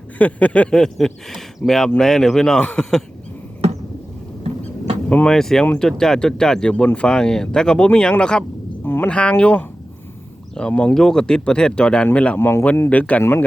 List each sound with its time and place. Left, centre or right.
0.2 s speech: centre
5.0 s speech: centre
8.8 s a sound: left
9.0 s speech: centre
12.4 s speech: left